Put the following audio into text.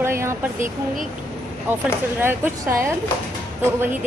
थोड़ा यहाँ पर देखूंगी, ऑफर चल रहा है कुछ शायद, तो वही।